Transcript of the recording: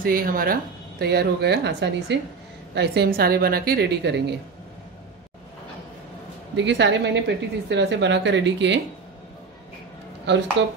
से हमारा तैयार हो गया आसानी से। ऐसे हम सारे बना के रेडी करेंगे। देखिए सारे मैंने पेटीज इस तरह से बना कर रेडी किए और उसको।